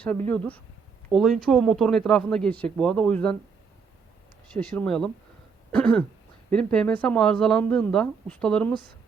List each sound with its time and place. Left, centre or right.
0.3 s speech: centre
4.5 s speech: centre